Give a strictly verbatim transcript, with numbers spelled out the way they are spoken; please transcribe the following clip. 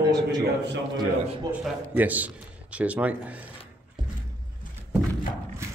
We're going to go somewhere Yeah. else. What's that? Yes. Cheers, mate.